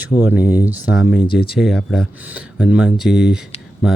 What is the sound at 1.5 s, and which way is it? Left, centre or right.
Speech, centre.